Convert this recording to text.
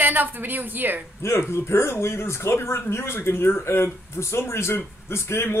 End off the video here. Yeah, because apparently there's copywritten music in here, and for some reason, this game